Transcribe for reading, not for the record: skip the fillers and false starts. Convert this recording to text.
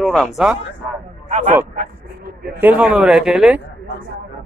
Beraveramiz, ha? Xo'p. Telefon nomeri aytaylik.